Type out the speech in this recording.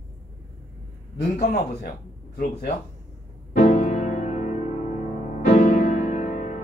눈 감아보세요. 들어보세요.